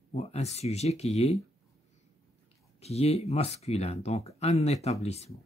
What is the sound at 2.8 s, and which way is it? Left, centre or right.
Speech, left.